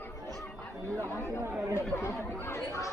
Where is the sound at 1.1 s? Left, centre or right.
Left.